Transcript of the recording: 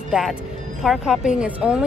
That park hopping is only